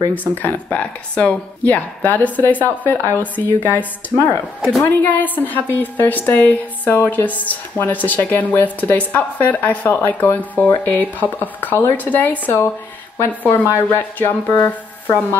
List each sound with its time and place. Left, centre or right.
0.1 s a woman's voice: left
13.7 s a woman's voice: left